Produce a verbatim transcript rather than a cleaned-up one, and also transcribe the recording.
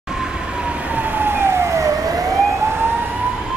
(no speech)